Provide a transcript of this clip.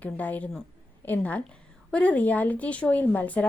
ഉണ്ടായിരുന്നു. എന്നാൽ ഒരു റിയാലിറ്റി ഷോയിൽ മത്സര.